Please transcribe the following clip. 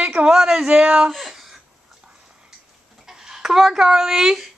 Come on, Isaiah. Come on, Carly.